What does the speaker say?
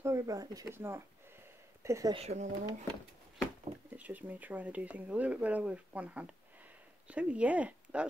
Sorry about if it's not professional enough. It's just me trying to do things a little bit better with one hand. So yeah, that's